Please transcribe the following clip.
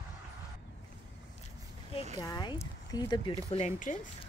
Hey guys, see the beautiful entrance.